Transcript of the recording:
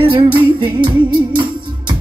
Revenge.